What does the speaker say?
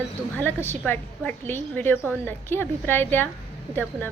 तुम्हाला कशी वाटली व्हिडिओ पाहून नक्की अभिप्राय द्या. उद्या पुन्हा.